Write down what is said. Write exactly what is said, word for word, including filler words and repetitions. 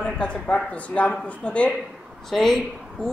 কাছে প্রার্থনা। শ্রীরামকৃষ্ণদেব সেই।